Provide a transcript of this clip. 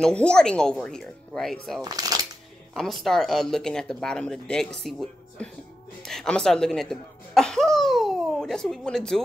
No hoarding over here, right? So I'm gonna start looking at the bottom of the deck to see what... I'm gonna start looking at the... Oh, that's what we want to do.